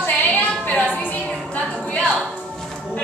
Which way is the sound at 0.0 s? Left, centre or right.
Left.